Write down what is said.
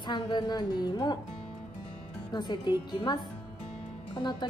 3分の2ものせていきます。この